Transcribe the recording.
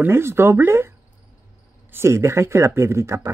¿Ponéis doble? Sí, dejáis que la piedrita pase.